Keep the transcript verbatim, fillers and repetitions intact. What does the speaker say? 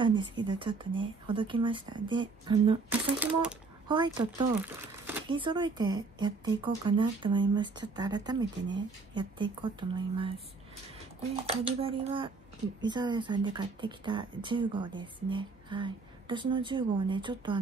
たんですけど、ちょっとねほどきました。で、あの麻紐ホワイトと取り揃えてやっていこうかなと思います。ちょっと改めてねやっていこうと思います。で、かぎ針は伊沢屋さんで買ってきたじゅう号ですね。はい、私のじゅう号ね、ちょっとあ